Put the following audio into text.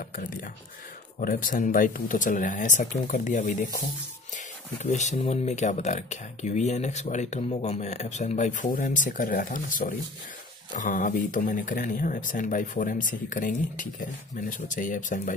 कर दिया और epsilon by 2 तो चल रहा है। ऐसा क्यों कर दिया भाई? देखो इक्वेशन 1 में क्या बता रखा है कि VNX वाली टर्मों को मैं epsilon by 4m से कर रहा था ना, सॉरी हाँ अभी तो मैंने करा नहीं है, epsilon by 4m से ही करेंगे, ठीक है। मैंने सोचा ये एप्सिलॉन बाई।